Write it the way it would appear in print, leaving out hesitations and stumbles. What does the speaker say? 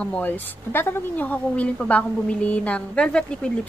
Malls. Kung tatanungin niyo ako kung willing pa ba akong bumili ng Velvet Liquid.